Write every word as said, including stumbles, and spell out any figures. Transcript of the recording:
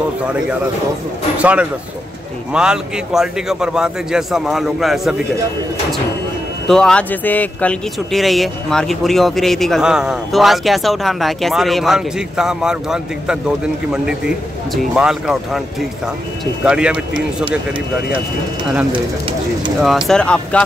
साढ़े ग्यारह सौ, साढ़े दस सौ। माल की क्वालिटी के ऊपर बात है, जैसा माल होगा ऐसा बिकेगा। जी। तो आज जैसे कल की छुट्टी रही है, मार्केट पूरी ऑफ ही रही थी कल। हाँ, हाँ, तो आज कैसा उठान रहा है, कैसी रही है मार्केट? ठीक था, माल उठान ठीक था, दो दिन की मंडी थी जी, माल का उठान ठीक था, गाड़ियाँ भी तीन सौ के करीब गाड़ियाँ थी। अल्हम्दुलिल्लाह। जी जी। आ, सर आपका।